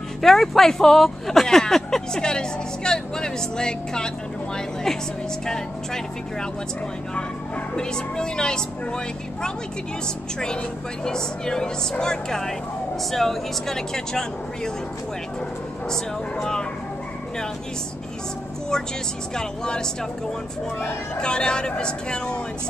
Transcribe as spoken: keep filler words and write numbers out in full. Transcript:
Very playful. Yeah, he's got his he's got one of his leg caught under my leg, so he's kind of trying to figure out what's going on. But he's a really nice boy. He probably could use some training, but he's you know he's a smart guy, so he's going to catch on really quick. So um, you know he's he's gorgeous. He's got a lot of stuff going for him. He got out of his kennel and.